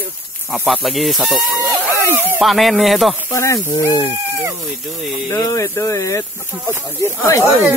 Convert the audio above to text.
Empat lagi satu. Panen nih itu. Panen. Duit, duit. Duit, duit. Anjir.